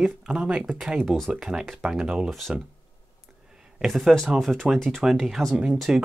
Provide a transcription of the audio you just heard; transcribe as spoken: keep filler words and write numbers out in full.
And I make the cables that connect Bang and Olufsen. If the first half of twenty twenty hasn't been too